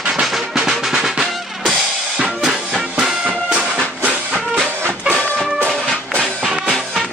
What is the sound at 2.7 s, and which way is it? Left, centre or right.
Music, centre.